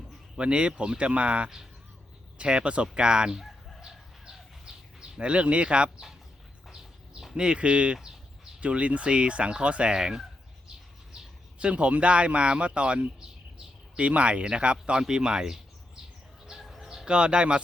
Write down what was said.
วันนี้ผมจะมา แชร์ประสบการณ์ ในเรื่องนี้ครับ นี่คือ จุลินทรีย์สังเคราะห์แสง ซึ่งผมได้มาเมื่อตอน ปีใหม่นะครับ ตอนปีใหม่ ก็ได้มา